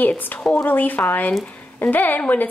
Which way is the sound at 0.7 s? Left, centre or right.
Left.